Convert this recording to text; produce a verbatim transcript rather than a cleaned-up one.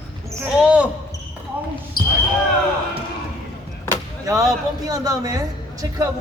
어. 야, 펌핑한 다음에 체크하고.